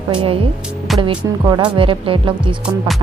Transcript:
పోయాయి. ఇప్పుడు వీటిని కూడా వేరే ప్లేట్లోకి తీసుకుని పక్కన.